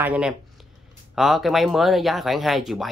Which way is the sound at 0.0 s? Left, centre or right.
Centre.